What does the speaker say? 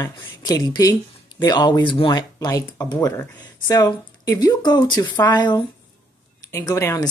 KDP, they always want like a border. So if you go to File and go down to